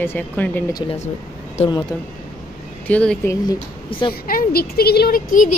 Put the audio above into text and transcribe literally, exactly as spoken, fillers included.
এক্ষুনি ট্রেনটা চলে আসবে তোর মতন। তুইও তো দেখতে গেছিলি এসব। আমি দেখতে গেছিলাম, ওটা কি?